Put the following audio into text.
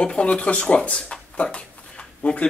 On reprend notre squat. Tac. Donc les